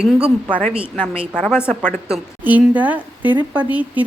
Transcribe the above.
எங்கும் பரவி நம்மை பரவசப்படுத்தும். இந்த திருப்பதி.